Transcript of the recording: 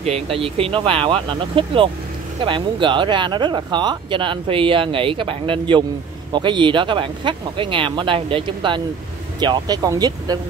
Chuyện tại vì khi nó vào á, là nó khít luôn, các bạn muốn gỡ ra nó rất là khó. Cho nên anh Phi nghĩ các bạn nên dùng một cái gì đó, các bạn khắc một cái ngàm ở đây để chúng ta chọt cái con vít.